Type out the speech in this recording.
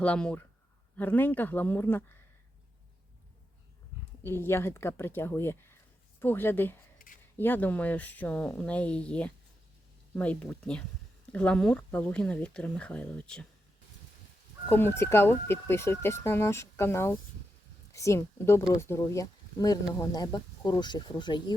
Гламур. Гарненька, гламурна. І ягідка притягує погляди. Я думаю, що у неї є майбутнє. Гламур Калугіна Віктора Михайловича. Кому цікаво, підписуйтесь на наш канал. Всім доброго здоров'я, мирного неба, хороших врожаїв.